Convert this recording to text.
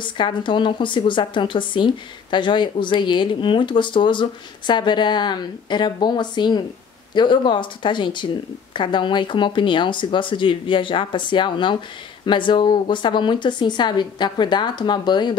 Então eu não consigo usar tanto assim, tá joia? Usei ele, muito gostoso, sabe? Era bom assim, eu gosto, tá, gente? Cada um aí com uma opinião, se gosta de viajar, passear ou não. Mas eu gostava muito assim, sabe? Acordar, tomar banho.